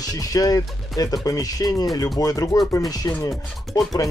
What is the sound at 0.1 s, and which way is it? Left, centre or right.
Speech, left.